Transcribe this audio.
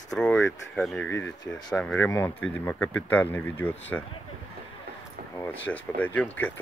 Строит, они, видите, сам ремонт, видимо, капитальный ведется. Вот сейчас подойдем к этой.